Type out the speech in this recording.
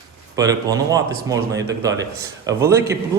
Переплануватись можна і так далі. Великий плюс.